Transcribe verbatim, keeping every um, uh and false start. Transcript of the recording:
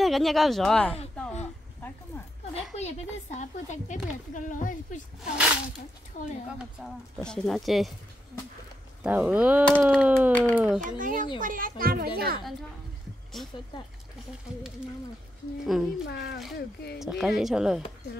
Cái nhà có rõ à? Tôi xin nó chị tao ư. Ừ. Cho cái gì thôi rồi.